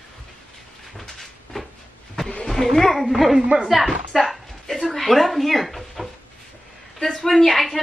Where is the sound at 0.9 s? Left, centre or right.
Centre.